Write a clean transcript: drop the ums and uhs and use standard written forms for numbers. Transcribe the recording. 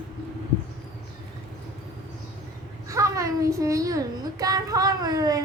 ถ้ามันมีชีวิตอยู่ไม่กล้าทอดมันเลย